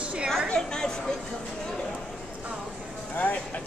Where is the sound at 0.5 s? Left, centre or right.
Centre.